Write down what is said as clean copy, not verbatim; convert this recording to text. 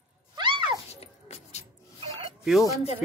PU.